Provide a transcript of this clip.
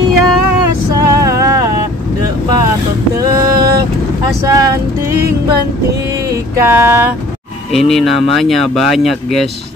Biyasa, dâ' patoddhâ asandhing bân dhika. Ini namanya banyak, guys.